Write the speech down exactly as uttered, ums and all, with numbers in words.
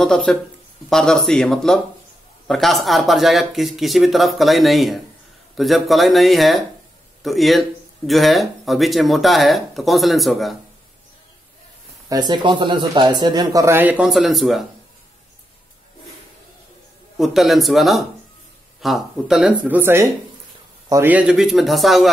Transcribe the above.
तरफ से पारदर्शी है, मतलब प्रकाश आर पार जाएगा, कि, किसी भी तरफ कलई नहीं है। तो जब कलई नहीं है तो ये जो है और बीच में मोटा है तो कौन सा लेंस होगा? ऐसे कौन सा लेंस होता है? ऐसे यदि हम कर रहे हैं, ये कौन सा लेंस हुआ? उत्तल लेंस हुआ ना। हाँ, उत्तल लेंस बिल्कुल सही। और ये जो बीच में धंसा हुआ।